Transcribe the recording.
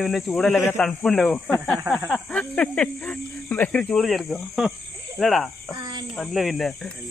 പിന്നെ ചൂടല്ല, പിന്നെ തണുപ്പുണ്ടാവും. ഭയങ്കര ചൂട് ചേർക്കും അല്ലടാ? അല്ല പിന്നെ.